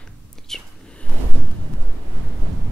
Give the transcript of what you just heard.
It's.